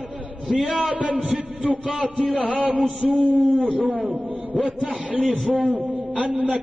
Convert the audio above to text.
ثيابا في التقاة لها مسوح، وتحلف أنك.